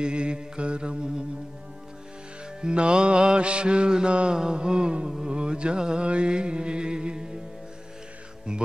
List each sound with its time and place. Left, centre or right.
0.0 s mantra: right
2.6 s mantra: right
6.0 s music: right